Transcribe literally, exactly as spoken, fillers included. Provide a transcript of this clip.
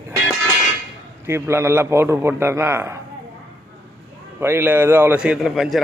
டீப்லாம் நல்லா பவுட்ரு போட்டாருன்னா வழியில் எதுவும் அவ்வளோ சீக்கிரத்தில் பஞ்சர்.